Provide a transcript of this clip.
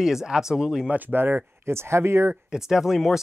Is absolutely much better. It's heavier. It's definitely more